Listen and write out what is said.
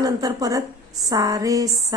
नंतर परत सा रे सा.